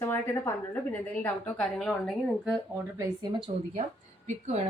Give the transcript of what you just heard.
വ്യക്തമായിട്ട് തന്നെ പറഞ്ഞിട്ടുണ്ട്. പിന്നെ എന്തെങ്കിലും ഡൗട്ടോ കാര്യങ്ങളോ ഉണ്ടെങ്കിൽ നിങ്ങൾക്ക് ഓർഡർ പ്ലേസ് ചെയ്യുമ്പോൾ ചോദിക്കാം. പിക്ക് വേണം.